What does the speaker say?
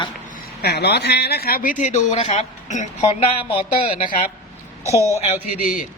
ล้อแท้นะครับ วิธีดูนะครับ Honda Motor นะครับ Co Ltd.